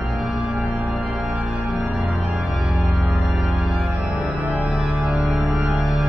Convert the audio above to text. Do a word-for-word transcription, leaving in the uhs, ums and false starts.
(no speech)